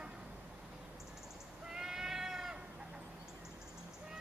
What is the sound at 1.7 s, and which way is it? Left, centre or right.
Goat, centre.